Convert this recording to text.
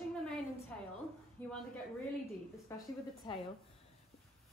The mane and tail, you want to get really deep, especially with the tail.